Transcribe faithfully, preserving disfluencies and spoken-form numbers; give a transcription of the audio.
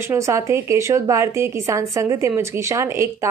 પ્રશ્નો સાથે કેશોદ ભારતીય કિસાન સંઘ તેમજ કિસાન એકતા.